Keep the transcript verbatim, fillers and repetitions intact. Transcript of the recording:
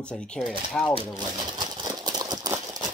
Said he carried a towel to the ring.